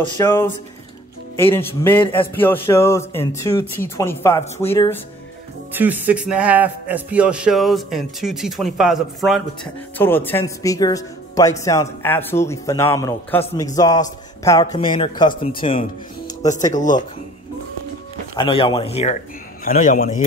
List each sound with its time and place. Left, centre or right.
0.2 s speech: centre
5.7 s speech: centre
18.3 s a man's voice: centre